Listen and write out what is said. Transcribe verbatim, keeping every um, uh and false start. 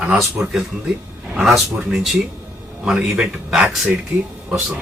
అనాస్పూర్కి వెళ్తుంది. అనాస్పూర్ నుంచి మన ఈవెంట్ బ్యాక్ సైడ్కి వస్తుంది.